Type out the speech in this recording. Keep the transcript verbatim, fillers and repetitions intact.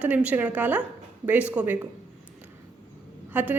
ನಿಮಿಷಗಳ ಕಾಲ ಬೇಯಿಸ್ಕೋಬೇಕು. ಹತ್ತು.